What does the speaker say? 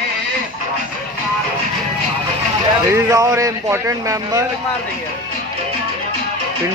This is our important member.